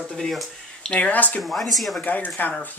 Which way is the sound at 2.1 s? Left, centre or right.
Left.